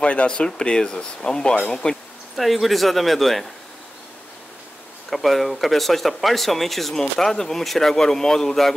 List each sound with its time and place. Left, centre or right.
0.0 s speech: left
2.3 s speech: centre
5.1 s speech: centre